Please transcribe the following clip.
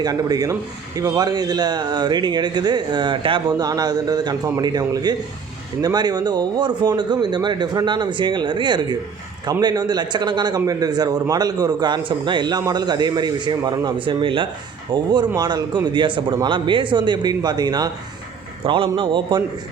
கண்டுபிடிக்கணும். இப்போ பாருங்கள், இதில் ரீடிங் எடுக்குது, டேப் வந்து ஆன் ஆகுதுன்றது கன்ஃபார்ம் பண்ணிட்டேன் உங்களுக்கு. இந்த மாதிரி வந்து ஒவ்வொரு ஃபோனுக்கும் இந்த மாதிரி டிஃப்ரெண்ட்டான விஷயங்கள் நிறைய இருக்குது. கம்ப்ளைண்ட் வந்து லட்சக்கணக்கான கம்ப்ளைண்ட் இருக்குது சார். ஒரு மாடலுக்கு ஒரு கான்செப்ட்னா எல்லா மாடலுக்கும் அதே மாதிரி விஷயம் வரணும்னு அவசியமே இல்லை. ஒவ்வொரு மாடலுக்கும் வித்தியாசப்படும். ஆனால் பேஸ் வந்து எப்படின்னு பார்த்தீங்கன்னா, ப்ராப்ளம்னா ஓப்பன்.